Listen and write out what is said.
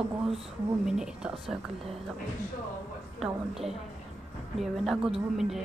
Goes 1 minute, that circle there, that one there. Yeah, when that goes 1 minute.